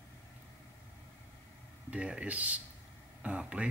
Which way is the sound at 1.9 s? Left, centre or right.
Centre.